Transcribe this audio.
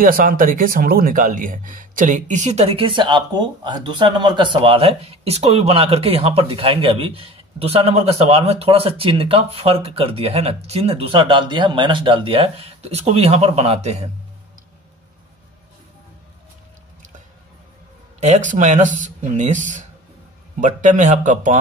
आसान तरीके से हम लोग निकाल लिए हैं। चलिए इसी तरीके से आपको दूसरा नंबर का सवाल है, इसको भी बना करके यहाँ पर दिखाएंगे। अभी दूसरा नंबर का सवाल में थोड़ा सा चिन्ह का फर्क कर दिया है ना, चिन्ह दूसरा डाल दिया है, माइनस डाल दिया है, तो इसको भी यहाँ पर बनाते हैं। x minus 19 बट्टे में आपका 5।